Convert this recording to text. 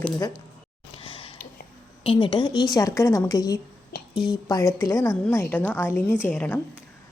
എന്നിട്ട് ഈ ശർക്കര നമുക്ക് ഈ പഴത്തിൽ നന്നായിട്ടൊന്ന് അലിഞ്ഞ് ചേരണം.